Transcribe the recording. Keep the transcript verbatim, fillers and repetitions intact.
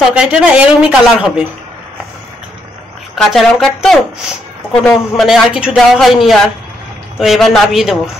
তরকারিটা না এরমই কালার হবে, কাঁচা লঙ্কার তো কোনো মানে আর কিছু দেওয়া হয়নি আর। তো এবার নামিয়ে দেবো।